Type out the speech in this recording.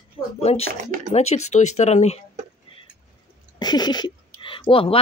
Значит, с той стороны. О,